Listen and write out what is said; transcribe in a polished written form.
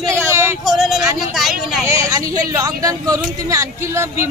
आणि हे लॉकडाऊन करून तुम्ही आणखी.